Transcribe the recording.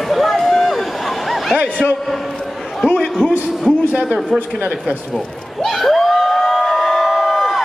Hey, so who's at their first Kinetic Festival?